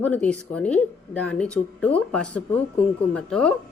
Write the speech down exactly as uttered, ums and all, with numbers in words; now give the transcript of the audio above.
తీసుకొని దాన్ని చుట్టూ పసుపు కుంకుమతో.